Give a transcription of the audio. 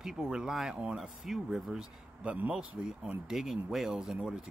People rely on a few rivers, but mostly on digging wells in order to